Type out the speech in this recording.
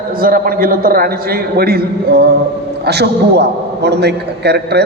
जर आपण गेलो तर राणीचे वडील अशोक बुवा म्हणून एक कॅरेक्टर आहे.